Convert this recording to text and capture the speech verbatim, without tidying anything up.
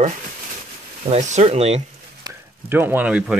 And I certainly don't want to be putting